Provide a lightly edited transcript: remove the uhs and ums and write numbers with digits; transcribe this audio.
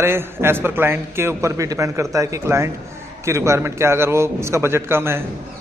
As per client के ऊपर भी डिपेंड करता है कि क्लाइंट की रिक्वायरमेंट क्या है। अगर वो उसका बजट कम है।